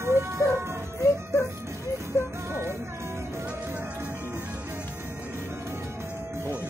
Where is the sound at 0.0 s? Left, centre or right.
Right.